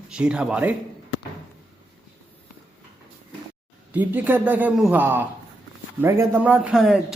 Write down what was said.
ရေးထားပါတယ်။ဒီပစ်ခတ်တိုက်ခိုက်မှုဟာအမေရိကန်သမ္မတထရန့်နဲ့